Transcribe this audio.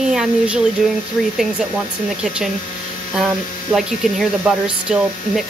I'm usually doing three things at once in the kitchen. Like you can hear the butter still mixing.